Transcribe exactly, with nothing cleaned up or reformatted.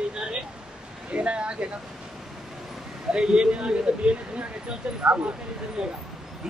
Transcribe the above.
इधर है। ये नहीं आगे ना। अरे ये नहीं आगे तो B N S नहीं आगे, चल चल, इसको मारते नहीं चलेगा।